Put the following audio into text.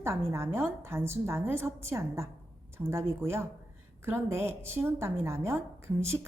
땀이 나면 단순당을 섭취한다. 정답이고요. 그런데 식은땀이 나면 금식.